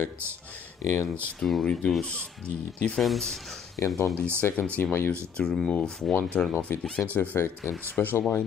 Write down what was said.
And to reduce the defense. And on the second team I use it to remove one turn of a defensive effect and special bind.